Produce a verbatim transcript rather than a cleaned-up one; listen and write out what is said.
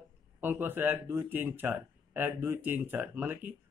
অঙ্ক আছে এক দুই তিন চার, এক দুই তিন চার, মানে কি?